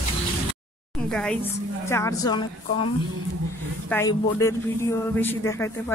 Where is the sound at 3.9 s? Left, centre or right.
Centre.